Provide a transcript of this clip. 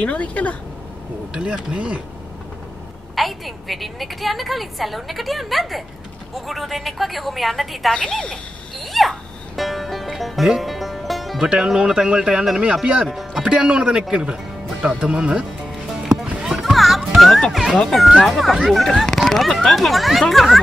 තියෙනවද කියලා? හෝටලයක් නෑ. ඇයි ඉතින් වෙඩින් එකට යන්න කලින් සැලූන් එකට යන්නේ නැද්ද? උගුඩු දෙන්නෙක් වගේ ඔහොම යන්නද හිතාගෙන ඉන්නේ? ඊයා. මේ උඹට යන්න ඕන තැන් වලට යන්න නෙමෙයි අපි ආවේ. අපිට යන්න ඕන තැන එක්ක බලන්න. උඹට අද මම ගහපන් ගහපන් ගහපන් ඔහෙට ගහපන් තව ගහපන්.